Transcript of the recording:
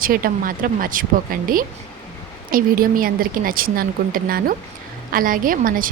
చేయటం మాత్రం మర్చిపోకండి. ఈ వీడియో మీ అందరికీ నచ్చింది అనుకుంటున్నాను. అలాగే మన